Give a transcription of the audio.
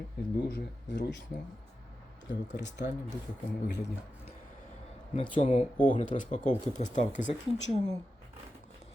І дуже зручно для використання в будь-якому вигляді. На цьому огляд розпаковки приставки закінчуємо.